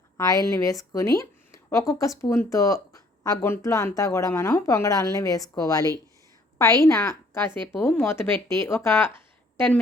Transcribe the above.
ఆయిల్ని వేసుకుని ఒక్కొక్క స్పూన్తో ఆ గుంటలో అంతా కూడా మనం పొంగడాలని వేసుకోవాలి. పైన కాసేపు మూత పెట్టి ఒక 10